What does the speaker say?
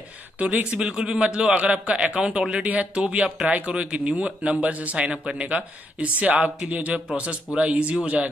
तो रिस्क बिल्कुल भी मत लो। अगर आपका अकाउंट ऑलरेडी है तो भी आप ट्राई करो एक न्यू नंबर से साइन अप करने का, इससे आपके लिए जो है प्रोसेस पूरा ईजी हो जाएगा।